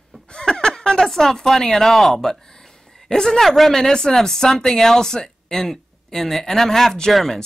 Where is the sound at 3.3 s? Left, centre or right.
Centre.